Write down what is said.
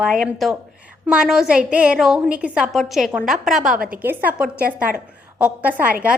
భయంతో. మనోజ్ అయితే రోహిణికి సపోర్ట్ చేయకుండా ప్రభావతికి సపోర్ట్ చేస్తాడు. ఒక్కసారిగా.